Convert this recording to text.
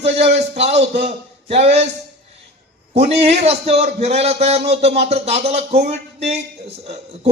ज्यावेळेस काळ होतं त्यावेळेस कुणीही रस्त्यावर फिरायला तयार नव्हतं, मात्र दादाला कोविडने.